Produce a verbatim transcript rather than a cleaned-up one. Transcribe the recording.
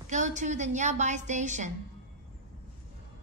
Go to the nearby station.